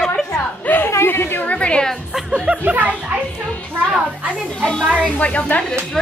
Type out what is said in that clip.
Watch out. Nick and I are going to do a river dance. You guys, I'm so proud. I'm admiring what you all done to this.